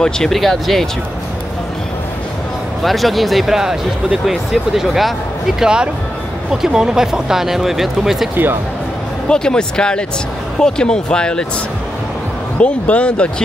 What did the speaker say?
Voltinha. Obrigado, gente. Vários joguinhos aí pra gente poder conhecer, poder jogar. E claro, Pokémon não vai faltar, né? Num evento como esse aqui, ó. Pokémon Scarlet, Pokémon Violet, bombando aqui.